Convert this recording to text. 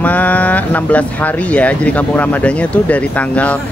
16 hari ya. Jadi kampung Ramadannya itu dari tanggal